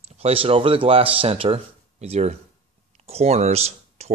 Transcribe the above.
Place it over the glass center with your corners